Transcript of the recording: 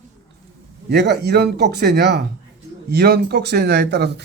얘가 이런 꺽쇠냐 이런 꺽쇠냐에 따라서.